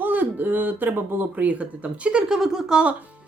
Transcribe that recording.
Треба було приїхати, там вчителька викликала.